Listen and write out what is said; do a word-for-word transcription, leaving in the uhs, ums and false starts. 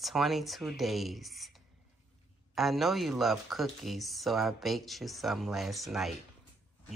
twenty-two days. I know you love cookies, so I baked you some last night.